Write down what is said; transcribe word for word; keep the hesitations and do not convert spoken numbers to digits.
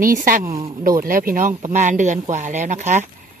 นี่สั่งโดดแล้วพี่น้องประมาณเดือนกว่าแล้วนะคะ